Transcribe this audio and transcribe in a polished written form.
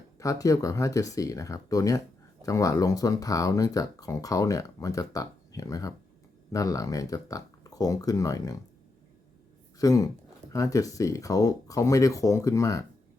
ถ้าเทียบกับ 574 นะครับ ตัวเนี้ยจังหวะลงส้นเท้าเนื่องจากของเขาเนี่ยมันจะตัดเห็นไหมครับ ด้านหลังเนี่ยจะตัดโค้งขึ้นหน่อยหนึ่ง ซึ่ง 574 เขาไม่ได้โค้งขึ้นมาก